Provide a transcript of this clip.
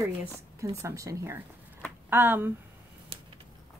Serious consumption here.